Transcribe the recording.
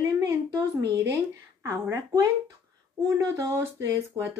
Elementos, miren, ahora cuento. 1, 2, 3, 4,